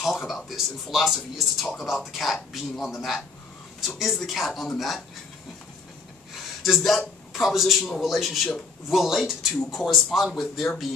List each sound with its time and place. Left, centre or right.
0.0 s speech: centre
6.6 s speech: centre